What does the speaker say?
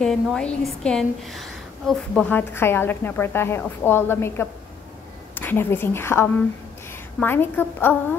Oily skin, उफ, बहुत ख्याल रखना पड़ता है of all the makeup and everything. My makeup.